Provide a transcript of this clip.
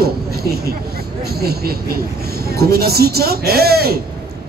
16. Hey.